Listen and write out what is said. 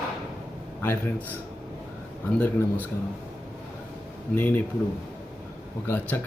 Hi friends, అందరికీ నమస్కారం. నేను ఇప్పుడు ఒక చక్క.